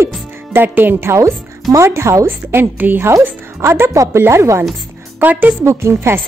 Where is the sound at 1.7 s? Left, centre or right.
Right.